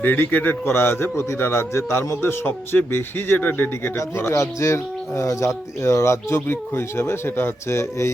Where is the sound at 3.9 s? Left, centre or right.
Left.